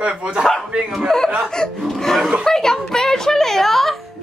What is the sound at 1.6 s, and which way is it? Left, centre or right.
Speech, centre.